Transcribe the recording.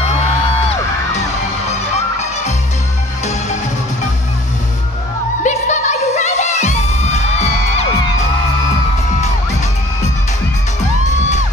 Mixmap, are you ready?